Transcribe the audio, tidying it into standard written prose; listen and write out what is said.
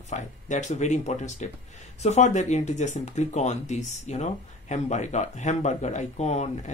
file. That's a very important step. So for that, you need to just click on this, you know, hamburger icon.